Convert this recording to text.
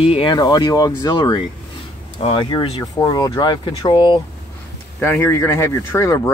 And audio auxiliary. Here is your four-wheel drive control. Down here you're going to have your trailer brake.